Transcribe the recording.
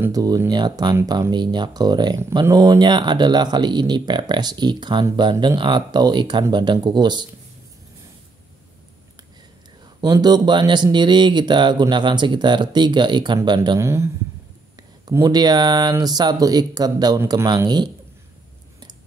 Tentunya tanpa minyak goreng. Menunya adalah kali ini pepes ikan bandeng atau ikan bandeng kukus. Untuk bahannya sendiri kita gunakan sekitar 3 ikan bandeng, kemudian 1 ikat daun kemangi,